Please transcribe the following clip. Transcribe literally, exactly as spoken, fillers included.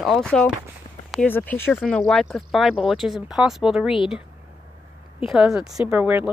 Also, here's a picture from the Wycliffe Bible, which is impossible to read because it's super weird looking.